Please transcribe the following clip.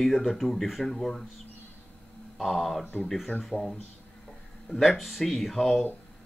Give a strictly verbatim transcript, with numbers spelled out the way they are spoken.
These are the two different words, uh, two different forms. Let's see how.